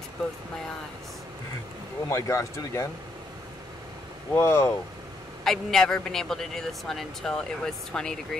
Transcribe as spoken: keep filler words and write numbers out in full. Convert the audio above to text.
Both my eyes. Oh my gosh, do it again. Whoa. I've never been able to do this one until it was twenty degrees.